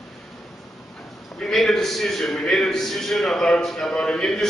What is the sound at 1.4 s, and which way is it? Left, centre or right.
A man's voice, centre.